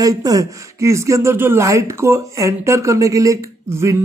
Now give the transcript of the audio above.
इतना है कि इसके अंदर जो लाइट को एंटर करने के लिए एक।